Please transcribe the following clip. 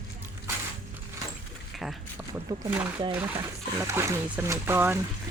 ค่ะ ขอบคุณทุกกำลังใจนะคะสำหรับคลิปนี้สำหรับก่อน